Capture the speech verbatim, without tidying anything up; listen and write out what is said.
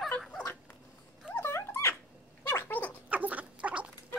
There you go. Good job. Now what? What do you think? Oh, he's got a wet wipe.